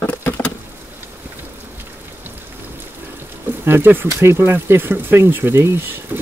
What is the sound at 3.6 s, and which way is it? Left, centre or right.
Speech, right.